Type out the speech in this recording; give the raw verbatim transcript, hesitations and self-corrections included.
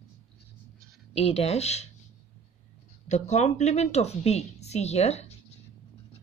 A dash, the complement of B, see here.